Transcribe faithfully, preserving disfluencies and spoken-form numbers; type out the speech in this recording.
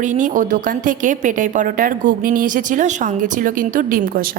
করিনি, ও দোকান থেকে পেটাই পরোটার ঘুগনি নিয়ে এসেছিলো, সঙ্গে ছিল কিন্তু ডিম কষা।